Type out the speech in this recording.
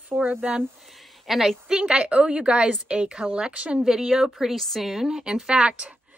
Four of them. And I think I owe you guys a collection video pretty soon. In fact,